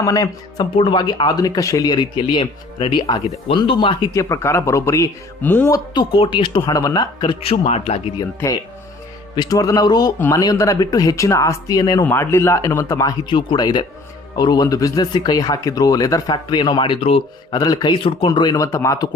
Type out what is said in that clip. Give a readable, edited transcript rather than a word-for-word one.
ಮನೆ ಸಂಪೂರ್ಣವಾಗಿ ಆಧುನಿಕ ಶೈಲಿಯ ರೀತಿಯಲ್ಲಿಯೇ ರೆಡಿ ಆಗಿದೆ. ಒಂದು ಮಾಹಿತಿಯ ಪ್ರಕಾರ ಬರೋಬ್ಬರಿ 30 ಕೋಟಿಯಷ್ಟು ಹಣವನ್ನ ಖರ್ಚು ಮಾಡಲಾಗಿದೆಯಂತೆ. ವಿಷ್ಣುವರ್ಧನ್ ಅವರು ಮನೆಯೊಂದನ್ನ ಬಿಟ್ಟು ಹೆಚ್ಚಿನ ಆಸ್ತಿಯನ್ನೇನು ಮಾಡಲಿಲ್ಲ ಎನ್ನುವಂತ ಮಾಹಿತಿಯೂ ಕೂಡ ಇದೆ. ಅವರು ಒಂದು ಬಿಸ್ನೆಸ್ ಕೈ ಹಾಕಿದ್ರು, ಲೆದರ್ ಫ್ಯಾಕ್ಟರಿ ಏನೋ ಮಾಡಿದ್ರು, ಅದರಲ್ಲಿ ಕೈ ಸುಟ್ಕೊಂಡ್ರು ಎನ್ನುವಂತ ಮಾತು.